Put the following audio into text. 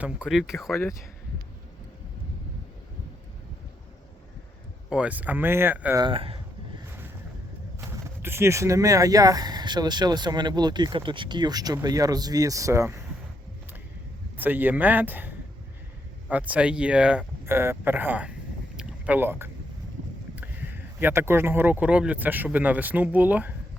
Там корівки ходять. Ось, а ми. Точніше, не ми, а я. Ще лишилося, у мене було кілька точків, щоб я розвіз. Це є мед, а це є перга, пилок. Я так кожного року роблю це, щоб на весну було.